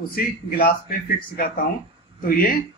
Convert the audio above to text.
उसी गिलास पे फिक्स करता हूँ तो ये